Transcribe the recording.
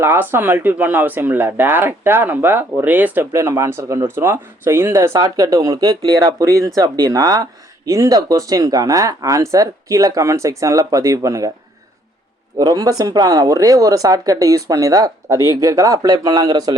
லாஸ்ட்டாக மல்டிபிள் பண்ண அவசியம் இல்லை. டேரெக்டாக நம்ம ஒரே ஸ்டெப்லேயே நம்ம ஆன்சர் கண்டுபிடிச்சிருவோம். ஸோ இந்த ஷார்ட்கட் உங்களுக்கு கிளியராக புரிஞ்சுச்சு அப்படின்னா இந்த கொஸ்டினுக்கான ஆன்சர் கீழே கமெண்ட் செக்ஷனில் பதிவு பண்ணுங்கள். ரொம்ப சிம்பிளானதான். ஒரே ஒரு ஷார்ட்கட்டை யூஸ் பண்ணி தான் அது எங்கெல்லாம் அப்ளை பண்ணலாங்கிற சொல்லி.